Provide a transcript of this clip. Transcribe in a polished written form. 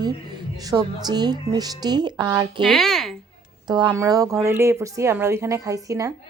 সবজি, মিষ্টি আর কেক। তো আমরাও ঘরে লিয়ে পড়ছি, আমরা ওইখানে খাইছি না।